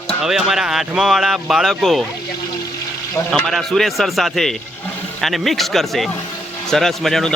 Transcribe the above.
હવે અમારા આઠમાવાળા બાળકો અમારા સુરેશ સર સાથે આને મિક્સ કરશે. સરસ મજાનું.